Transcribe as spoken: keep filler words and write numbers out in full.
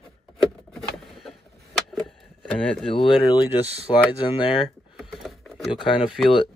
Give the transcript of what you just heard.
And it literally just slides in there. You'll kind of feel it.